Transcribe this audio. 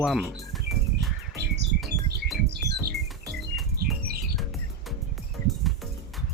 วม